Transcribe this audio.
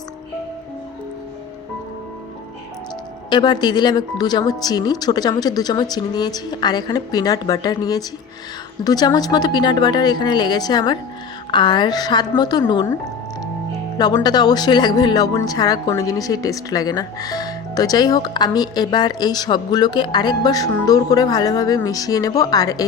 এবার দিয়ে দিলাম 2 চামচ চিনি, ছোটো চামচের 2 চামচ চিনি নিয়েছি। আর এখানে পিনাট বাটার নিয়েছি, 2 চামচ মতো পিনাট বাটার এখানে লেগেছে আমার। আর স্বাদ মতো নুন, লবণটা তো অবশ্যই লাগবে, লবণ ছাড়া কোনো জিনিসই টেস্ট লাগে না। তো যাই হোক, আমি এবার এই সবগুলোকে আরেকবার সুন্দর করে ভালোভাবে মিশিয়ে নেব। আর